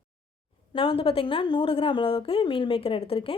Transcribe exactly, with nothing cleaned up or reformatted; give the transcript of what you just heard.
நான் வந்து பார்த்திங்கன்னா நூறு கிராம் அளவுக்கு மீல் மேக்கர் எடுத்திருக்கேன்.